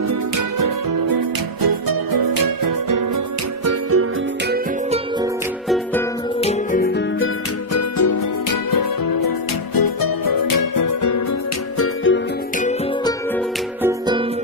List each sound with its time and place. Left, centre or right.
0.6 s music: right
3.6 s music: right
6.4 s music: left
7.7 s music: left
11.8 s music: left
13.8 s music: centre